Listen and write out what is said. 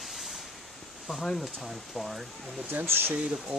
Behind the tithe barn, in the dense shade of